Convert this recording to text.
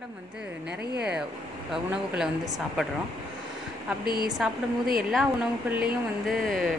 வந்து நிறைய உணவுகளை வந்து சாப்பிட்றோம். அப்படி சாப்பிடும்போது எல்லா உணவுகள்லேயும் வந்து.